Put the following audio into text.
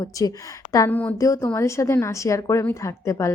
হচ্ছে, তার মধ্যেও তোমাদের সাথে না শেয়ার করে আমি থাকতে পারলাম।